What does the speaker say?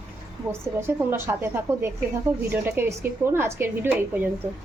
বুঝতে পারছো? তোমরা সাথে থাকো, দেখতে থাকো, ভিডিওটাকে স্কিপ করো না। আজকের ভিডিও এই পর্যন্ত।